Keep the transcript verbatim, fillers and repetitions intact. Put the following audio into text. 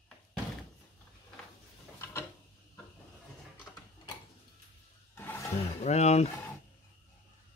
Turn it round.